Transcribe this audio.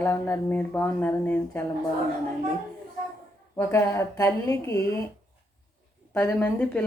ఎలా ఉన్నారు మీరు? బాగున్నారు? నేను చాలా బాగున్నానండి. ఒక తల్లికి 10 మంది పిల్లలు.